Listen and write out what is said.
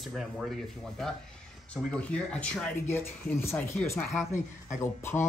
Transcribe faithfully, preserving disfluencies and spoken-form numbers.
Instagram worthy if you want that. So we go here, I try to get inside here, it's not happening. I go palm.